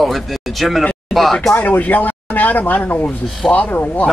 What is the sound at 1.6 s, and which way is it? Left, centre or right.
Speech, left.